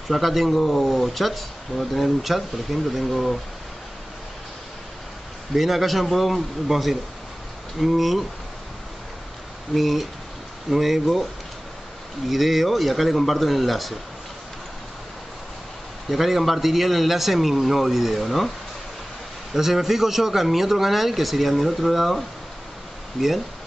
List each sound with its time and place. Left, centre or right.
0.1 s speech: centre
5.5 s speech: centre
9.8 s speech: centre
12.3 s speech: centre
16.1 s speech: centre
19.5 s speech: centre